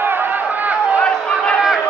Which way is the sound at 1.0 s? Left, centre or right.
Centre.